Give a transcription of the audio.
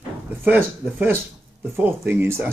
The fourth thing is I